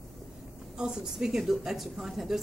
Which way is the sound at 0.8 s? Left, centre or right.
Centre.